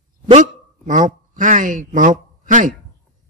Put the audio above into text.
Bước 1 2 1 2.